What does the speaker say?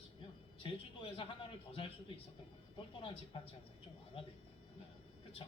제주도에서 하나를 더 살 수도 있었던 거예요. 똘똘한 집 한 채 현상이 좀 완화돼 있다면. 네. 그렇죠.